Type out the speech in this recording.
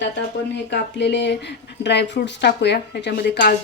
आता आपण हे कापलेले ड्रायफ्रूट्स टाकूया. ह्याच्यामध्ये काजू.